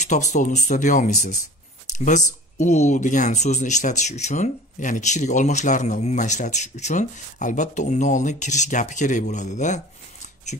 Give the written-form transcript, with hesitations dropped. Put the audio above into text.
Kitob stolning ustida deya olmaysiz. Biz u degan so'zni ishlatish uchun, ya'ni kishilik olmoshlarni umuman ishlatish uchun albatta undan oldin kirish gapi kerak bo'ladida.